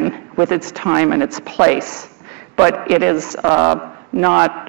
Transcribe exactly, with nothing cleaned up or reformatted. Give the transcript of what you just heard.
With its time and its place, but it is uh, not.